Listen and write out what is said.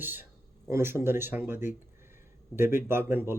অনুসন্ধানী সাংবাদিক David Bergman.